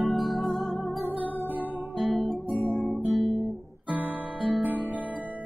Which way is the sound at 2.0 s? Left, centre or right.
Centre.